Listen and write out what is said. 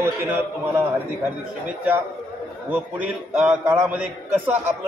वतीनं तुम्हाला हार्दिक हार्दिक शुभेच्छा व पुढील काळामध्ये कसं आपलं.